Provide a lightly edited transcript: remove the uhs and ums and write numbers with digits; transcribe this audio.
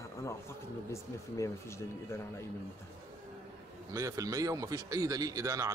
أنا أعتقد انه بنسبة 100% مفيش دليل إدانة على اي من المتهمين. 100% ومفيش اي دليل إدانة على.